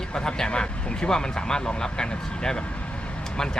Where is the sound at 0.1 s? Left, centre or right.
Left.